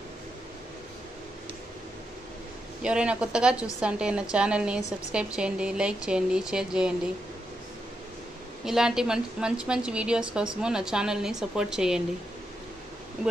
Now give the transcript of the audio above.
ఎవరైనా కొత్తగా చూస్తుంటే నా ఛానల్ని సబ్స్క్రైబ్ చేయండి, లైక్ చేయండి, షేర్ చేయండి. ఇలాంటి మంచి మంచి వీడియోస్ కోసము నా ఛానల్ని సపోర్ట్ చేయండి.